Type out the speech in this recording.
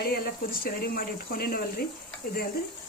ಎಲ್ಲ ಕುದಿಸಿ ರೆಡಿ ಮಾಡಿ ಇಟ್ಕೊಂಡಿನವಲ್ರಿ. ಇದು ಅಂದ್ರೆ.